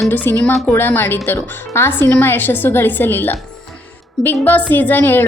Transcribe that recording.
ಒಂದು ಸಿನಿಮಾ ಕೂಡ ಮಾಡಿದ್ದರು. ಆ ಸಿನಿಮಾ ಯಶಸ್ಸು ಗಳಿಸಲಿಲ್ಲ. Big boss season 7.